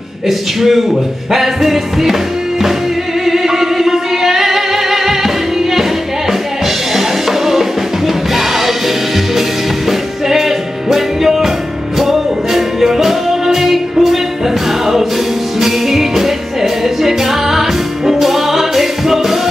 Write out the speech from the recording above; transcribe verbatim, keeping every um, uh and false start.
As true as this is, yeah, yeah, yeah, yeah, yeah. So with a thousand sweet kisses when you're cold and you're lonely, with a thousand sweet kisses, you got one explode.